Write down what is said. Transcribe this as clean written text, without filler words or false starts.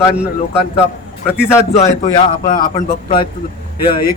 लोकांचा प्रतिसाद जो आहे तो या आपण बघतो आहे. एक.